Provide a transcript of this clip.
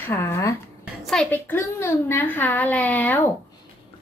ค่ะใส่ไปครึ่งหนึ่งนะคะแล้ว